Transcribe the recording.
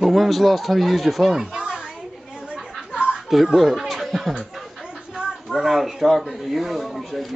Well, when was the last time you used your phone? That it worked? When I was talking to you and you said